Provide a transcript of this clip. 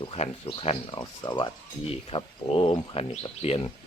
สุขันสุขันเอาสวัสดีครับผมคันนี้ก็เปลี่ยน